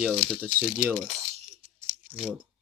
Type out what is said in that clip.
Вот это все дело. Вот.